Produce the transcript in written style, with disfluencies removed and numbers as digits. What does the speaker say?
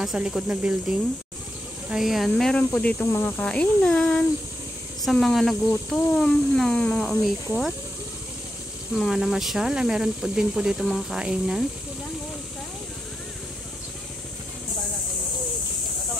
Sa likod na building. Ayan, meron po ditong mga kainan sa mga nagutom ng mga umikot, mga namasyal. Ay, meron po din po dito mga kainan.